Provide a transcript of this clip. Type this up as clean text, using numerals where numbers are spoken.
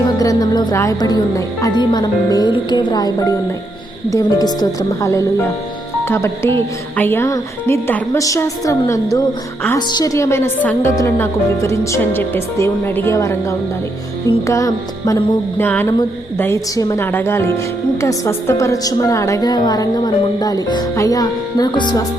గ్రంథంలో వ్రాయబడి ఉన్నాయి. అది మన మేలుకే వ్రాయబడి ఉన్నాయి. దేవునికి స్తోత్రం, హల్లెలూయా. కాబట్టి అయ్యా, నీ ధర్మశాస్త్రం నందు ఆశ్చర్యమైన సంగతులను నాకు వివరించు అని చెప్పేసి దేవుణ్ణి అడిగే వారంగా ఉండాలి. ఇంకా మనము జ్ఞానము దయచేయమని అడగాలి. ఇంకా స్వస్థపరచమని అడిగే వారంగా మనం ఉండాలి. అయ్యా, నాకు స్వస్థ.